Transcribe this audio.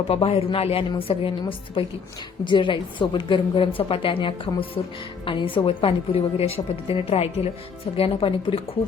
पप्पा बाहेरून आले आणि मग सगळ्यांनी मस्तपैकी जिरा राईस सोबत गरम गरम चपात्या आणि अख्खा मसूर आणि सोबत पाणीपुरी वगैरे अशा पद्धतीने ट्राय केलं. सगळ्यांना पाणीपुरी खूप.